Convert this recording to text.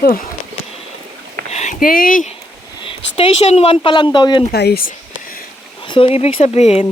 Okay. Station 1 pa lang daw yun, guys. So, ibig sabihin,